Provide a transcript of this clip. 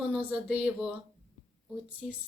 Воно за диво? Оці.